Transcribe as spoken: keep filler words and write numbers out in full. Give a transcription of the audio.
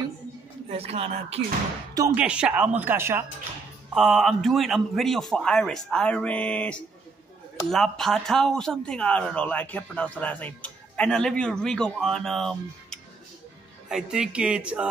That's kind of cute. Don't get shot. I almost got shot. Uh, I'm doing a video for Iris. Iris Lapata or something. I don't know. I can't pronounce the last name. And Olivia Rodrigo on, um, I think it's... Uh,